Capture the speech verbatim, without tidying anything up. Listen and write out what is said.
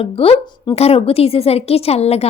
Rug. ఇంకా rug తీసేసరికి చల్లగా.